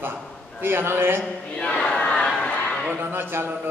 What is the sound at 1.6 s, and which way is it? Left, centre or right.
Crowd, centre.